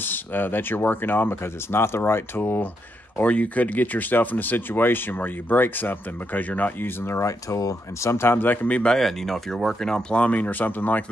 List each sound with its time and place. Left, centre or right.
0.0 s speech: left
3.2 s speech: left
6.9 s speech: left
7.2 s speech: left
8.6 s speech: left
8.9 s speech: centre; by 11.1 s left